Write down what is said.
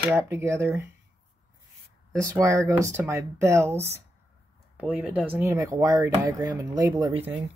Wrapped together. This wire goes to my bells. I believe it does. I need to make a wiring diagram and label everything.